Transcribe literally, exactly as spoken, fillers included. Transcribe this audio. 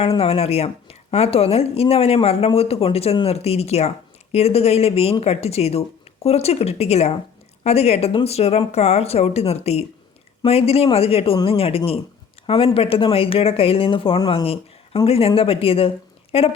ആണെന്ന് അവനറിയാം. ആ തോന്നൽ ഇന്നവനെ മരണമുഖത്ത് കൊണ്ടുചെന്ന് നിർത്തിയിരിക്കുക. ഇടത് കൈയിലെ വെയിൻ കട്ട് ചെയ്തു. കുറച്ച് ക്രിട്ടിക്കലാ. അത് കേട്ടതും ശ്രീറാം കാർ ചവിട്ടി നിർത്തി. മൈഥിലിയും അത് കേട്ട് ഒന്ന് ഞടുങ്ങി. അവൻ പെട്ടെന്ന് മൈഥിലിയുടെ കയ്യിൽ നിന്ന് ഫോൺ വാങ്ങി. അങ്കിളിന് എന്താ പറ്റിയത്? എടാ.